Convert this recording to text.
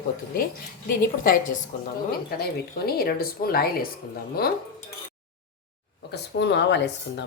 పోతుంది. దీన్ని ఇప్పుడు తయారు చేసుకుందాము. కడాయి పెట్టుకొని 2 స్పూన్లు ఆయిల్ వేసుకుందాము. 1 స్పూన్ ఆవాలు వేసుకుందాము.